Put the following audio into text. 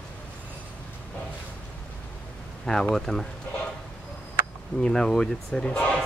А вот она. Не наводится резкость.